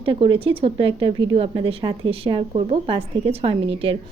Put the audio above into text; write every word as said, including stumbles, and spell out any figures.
চেষ্টা করেছি ছোট্ট একটা ভিডিও আপনাদের সাথে শেয়ার করব পাঁচ থেকে ছয় মিনিটের।